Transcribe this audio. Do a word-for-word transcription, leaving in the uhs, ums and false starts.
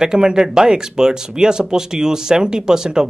Recommended by experts, we are supposed to use seventy percent of